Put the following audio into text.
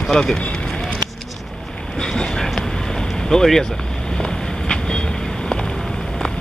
Hello, no area, sir.